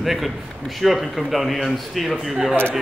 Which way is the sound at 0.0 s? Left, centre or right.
Centre.